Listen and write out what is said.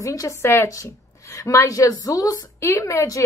27. Mas Jesus